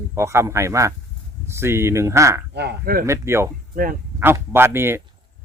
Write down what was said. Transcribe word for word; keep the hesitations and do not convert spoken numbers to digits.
พอคำให้มาสี่หนึ่งห้า อ่า เออ เม็ดเดียว แม่น เอาบาทนี้